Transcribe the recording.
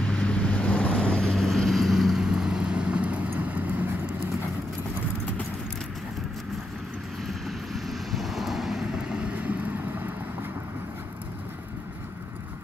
(no speech)